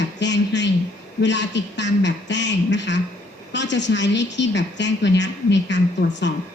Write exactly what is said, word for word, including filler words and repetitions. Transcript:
แบบแจ้งให้ เวลาติดตามแบบแจ้งนะคะ ก็จะใช้เลขที่แบบแจ้งตัวนี้ในการตรวจสอบ